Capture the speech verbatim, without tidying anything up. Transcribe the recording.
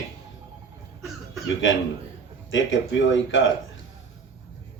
You can take a P O I card.